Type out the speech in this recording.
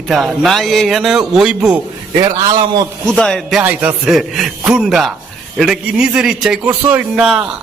না এইখানে ওইব এর আলামত কুদায় দেখাইতাছে কুন্ডা, এটা কি নিজের ইচ্ছাই করছো না?